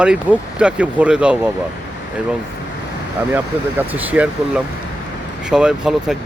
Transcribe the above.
এই বুকটাকে ভরে দাও বাবা। এবং আমি আপনাদের কাছে শেয়ার করলাম। সবাই ভালো থাকবেন।